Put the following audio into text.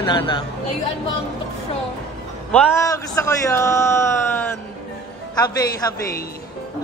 Ano? Layuan mo ang tukso. Wow! Gusto ko yon. Have, have.